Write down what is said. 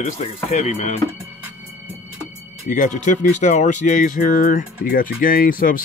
This thing is heavy, man. You got your Tiffany style RCAs here. You got your gain, sub.